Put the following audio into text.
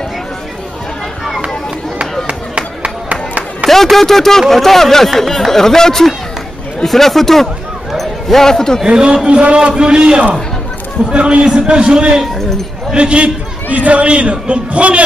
Théo, Théo, Théo, Théo, attends, viens, reviens au-dessus. Il fait la photo. Viens la photo. Et donc nous allons applaudir pour terminer cette belle journée l'équipe qui termine donc première.